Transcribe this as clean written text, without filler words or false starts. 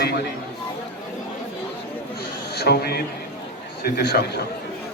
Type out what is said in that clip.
Samir Smriti Sangha.